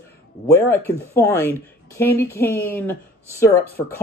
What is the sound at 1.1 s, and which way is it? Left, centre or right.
Speech, centre.